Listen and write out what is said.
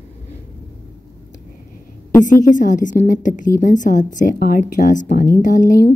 इसी के साथ इसमें मैं तकरीबन 7 से 8 ग्लास पानी डाल रही हूँ।